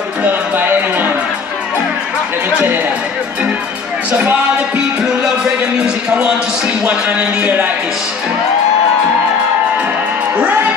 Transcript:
Done by anyone. Let me tell you that. So for all the people who love reggae music, I want to see one hand in the air like this.